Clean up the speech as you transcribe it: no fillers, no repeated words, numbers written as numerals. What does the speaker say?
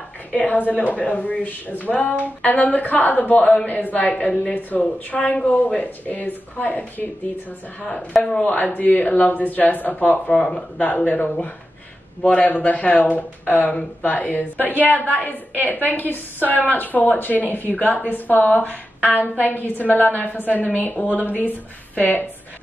It has a little bit of ruche as well. And then the cut at the bottom is like a little triangle, which is quite a cute detail to have. Overall, I do love this dress, apart from that little whatever the hell that is. But yeah, that is it. Thank you so much for watching if you got this far, and thank you to Milano for sending me all of these fits.